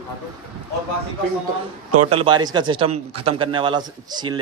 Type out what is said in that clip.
और बाकी का सामान टोटल बारिश का सिस्टम खत्म करने वाला सीन।